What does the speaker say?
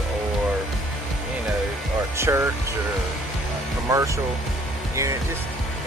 Or, you know, or a church or a commercial unit, just